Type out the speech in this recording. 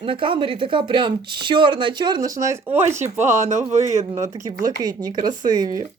На камері така прям чорна-чорна, що навіть очі погано видно, такі блакитні, красиві.